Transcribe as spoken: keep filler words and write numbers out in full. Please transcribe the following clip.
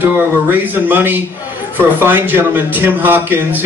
Door. We're raising money for a fine gentleman, Tim Hopkins.